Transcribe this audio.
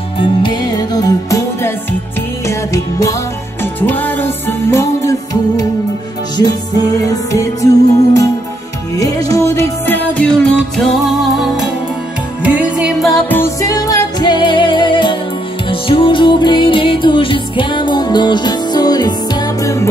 Me mettre dans de beaux draps si t'es avec moi. C'est toi dans ce monde de fou, je le sais, c'est tout. Et je voudrais que ça dure longtemps. User ma peau sur la terre. Un jour j'oublierai tout jusqu'à mon nom, je saurai simplement.